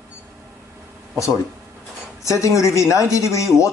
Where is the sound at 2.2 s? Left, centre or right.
Left.